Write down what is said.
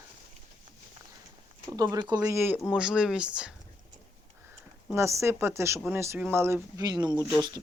Добре, коли є можливість насипати, щоб вони собі мали в вільному доступі.